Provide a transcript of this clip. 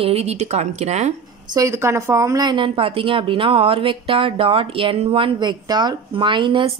எழுதிட்டு காமிக்கிறேன். ஸோ இதுக்கான ஃபார்முலா என்னன்னு பார்த்தீங்க அப்படின்னா r vector dot n1 vector minus.